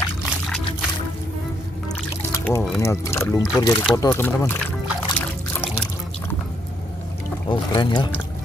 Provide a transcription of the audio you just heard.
Wow, ini lumpur jadi kotor teman-teman. Oh, keren ya.